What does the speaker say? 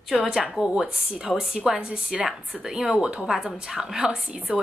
就有讲过，我洗头习惯是洗2次的，因为我头发这么长，然后洗一次会。